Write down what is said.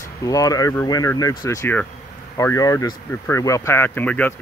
A lot of overwintered nukes this year. Our yard is pretty well packed, and we got